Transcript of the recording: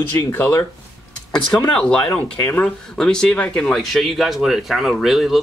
Jean color. It's coming out light on camera. Let me see if I can like show you guys what it kind of really looks.